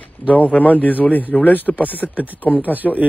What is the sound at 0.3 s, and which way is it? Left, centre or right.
A man's voice, left.